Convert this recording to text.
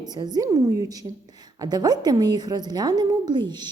Зимуючі. А давайте ми їх розглянемо ближче.